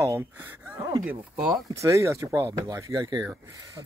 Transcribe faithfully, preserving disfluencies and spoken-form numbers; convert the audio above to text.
I don't give a fuck. See, that's your problem in life. You gotta care.